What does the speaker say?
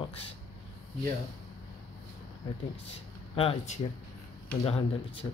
Box. Yeah. I think it's here on the handle itself.